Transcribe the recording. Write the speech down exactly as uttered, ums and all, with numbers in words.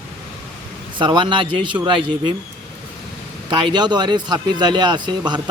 सर्वांना जय शिवराय, जय भीम. कायद्याद्वारे स्थापित झाले असे भारतात.